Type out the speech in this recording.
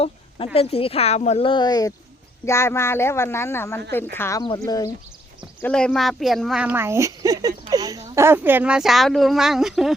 มันเป็นสีขาวหมดเลย ยายมาแล้ววันนั้นน่ะ มันเป็นขาวหมดเลย ก็เลยมาเปลี่ยนมาใหม่ เออเปลี่ยนมาเช้าดูมั่ง